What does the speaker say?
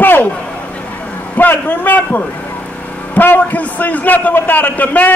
Both. But remember, power can seize nothing without a demand.